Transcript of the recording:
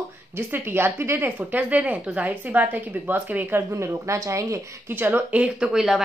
जिससे टीआरपी दे दें, फुटेज दे दें, तो जाहिर सी बात है कि बिग बॉस के मेकर्स भी उन्हें रोकना चाहेंगे कि चलो एक तो कोई लव।